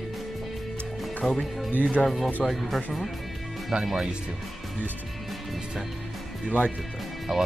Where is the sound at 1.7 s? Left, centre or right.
Right.